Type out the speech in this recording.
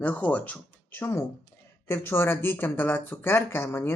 Не хочу. Чому? Ти вчора дітям дала цукерки, а мені.